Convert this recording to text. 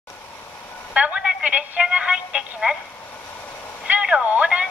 まもなく列車が入ってきます。通路を横断。